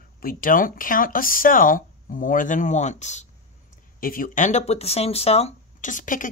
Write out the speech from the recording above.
We don't count a cell more than once. If you end up with the same cell, just pick